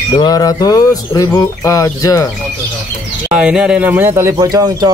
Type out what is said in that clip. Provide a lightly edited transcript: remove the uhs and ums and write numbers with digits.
200.000 aja. Nah, ini ada yang namanya tali pocong.